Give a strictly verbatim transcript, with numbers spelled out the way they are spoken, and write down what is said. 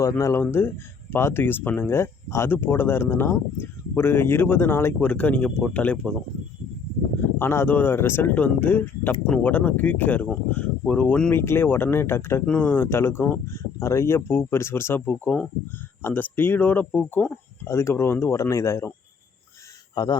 அதனால் வந்து பார்த்து யூஸ் பண்ணுங்கள். அது போடுறதா இருந்ததுன்னா ஒரு இருபது நாளைக்கு ஒருக்கா நீங்கள் போட்டாலே போதும். ஆனால் அதோட ரிசல்ட் வந்து டப்புன்னு உடனே குயிக்காக இருக்கும். ஒரு ஒன் வீக்லேயே உடனே டக்கு டக்குன்னு தழுக்கும். நிறைய பூ பெருசு பெருசாக பூக்கும். அந்த ஸ்பீடோடு பூக்கும். அதுக்கப்புறம் வந்து உடனே இதாயிரும். அதான்.